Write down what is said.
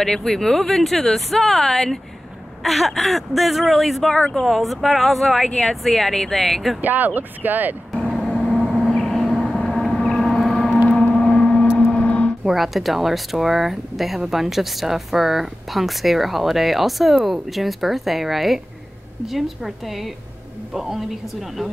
But if we move into the sun, this really sparkles, but also I can't see anything. Yeah, it looks good. We're at the dollar store. They have a bunch of stuff for Punk's favorite holiday. Also, Jim's birthday, right? Jim's birthday, but only because we don't know.